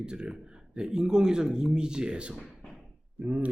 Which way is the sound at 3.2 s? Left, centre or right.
Right.